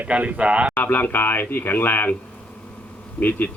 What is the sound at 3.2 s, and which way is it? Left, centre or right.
Speech, left.